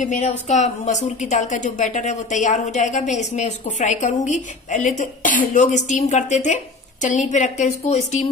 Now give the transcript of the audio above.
मेरा उसका मसूर की दाल का जो बैटर है वो तैयार हो जाएगा। मैं इसमें उसको फ्राई करूंगी। पहले तो लोग स्टीम करते थे, चलनी पे रख कर उसको स्टीम।